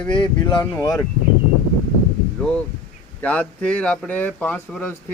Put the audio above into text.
એવી બિલાનું અર્ક જો ત્યારથી આપણે 5 વર્ષથી.